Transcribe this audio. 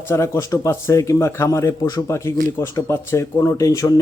বাচ্চারা কষ্ট পাচ্ছে কিংবা খামারে পশু পাখিগুলি কষ্ট পাচ্ছে, কোনো টেনশন।